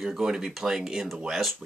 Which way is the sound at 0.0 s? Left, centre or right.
Centre.